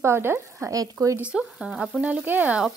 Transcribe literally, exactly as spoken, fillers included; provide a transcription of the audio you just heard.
Powder add কৰি দিছোঁ। আপোনালোকে।